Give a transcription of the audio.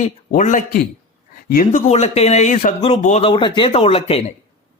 ఉళ్ళక్కి. ఎందుకు ఉళ్ళక్కైనాయి? సద్గురు బోధవుట చేత ఉళ్ళక్కైనాయి.